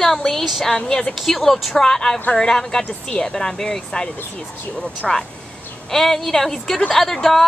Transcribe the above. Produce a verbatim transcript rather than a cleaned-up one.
On leash. Um, he has a cute little trot, I've heard. I haven't got to see it, but I'm very excited to see his cute little trot. And, you know, he's good with other dogs.